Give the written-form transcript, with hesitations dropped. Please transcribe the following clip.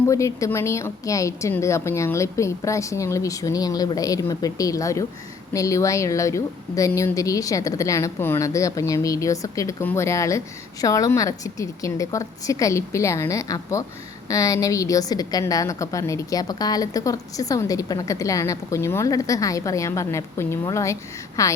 ഒരു 8 മണി ഒക്കെ ആയിട്ടുണ്ട്. അപ്പോൾ ഞങ്ങളിപ്പോൾ ഈ പ്രാവശ്യം ഞങ്ങൾ വിഷുവിന് ഞങ്ങളിവിടെ എരുമപ്പെട്ടിയുള്ള ഒരു നെല്ലുവായുള്ള ഒരു ധന്വന്തരി ക്ഷേത്രത്തിലാണ് പോണത്. അപ്പോൾ ഞാൻ വീഡിയോസൊക്കെ എടുക്കുമ്പോൾ ഒരാൾ ഷോളും മറച്ചിട്ടിരിക്കുന്നുണ്ട്, കുറച്ച് കലിപ്പിലാണ്. അപ്പോൾ എന്നെ വീഡിയോസ് എടുക്കണ്ട എന്നൊക്കെ പറഞ്ഞിരിക്കുക. അപ്പോൾ കാലത്ത് കുറച്ച് സൗന്ദര്യപ്പിണക്കത്തിലാണ്. അപ്പോൾ കുഞ്ഞുമോളുടെ അടുത്ത് ഹായ് പറയാൻ പറഞ്ഞപ്പോൾ കുഞ്ഞുമോളായി ഹായ്.